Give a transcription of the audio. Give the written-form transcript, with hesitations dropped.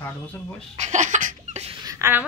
60 বছর বয়স। আর আমার।